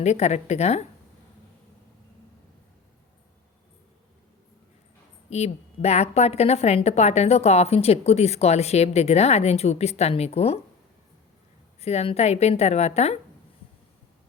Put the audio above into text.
కరెక్ట్గా. ఈ back part కన్నా ఫ్రంట్ పార్ట్ అనేది ఒక హాఫ్ ఇంచ్ ఎక్కువ తీసుకోవాలి షేప్ దగ్గర, అది నేను చూపిస్తాను మీకు. సో ఇదంతా అయిపోయిన తర్వాత.